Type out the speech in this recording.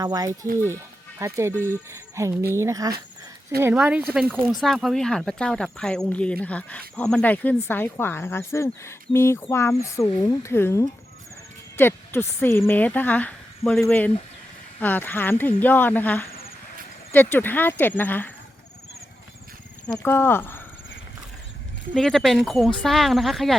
ไว้ที่พระเจดีย์แห่งนี้นะคะ จะเห็นว่านี่จะเป็นโครงสร้างพระวิหารพระเจ้าดับภัยองค์ยืนนะคะพอบันไดขึ้นซ้ายขวานะคะ ซึ่งมีความสูงถึง 7.4 เมตรนะคะ บริเวณ ฐานถึงยอดนะคะ 7.57 นะคะ แล้วก็ นี่ก็จะเป็นโครงสร้างนะคะขยาย